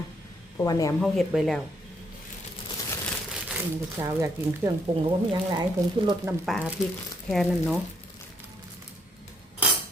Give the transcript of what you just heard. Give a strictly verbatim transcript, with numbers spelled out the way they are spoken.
เพราะว่าแหนมเฮาเฮ็ดไว้แล้ว อืมลูกสาวอยากกินเครื่องปรุงก็บ่มีหยังหลายผงชูรสน้ำปลาพริกแค่นั้นเนาะ